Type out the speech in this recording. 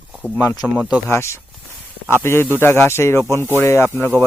খুব মানসম্মত ঘাস। আপনি যদি দুটা ঘাস এই রোপণ করে আপনার গবাদি।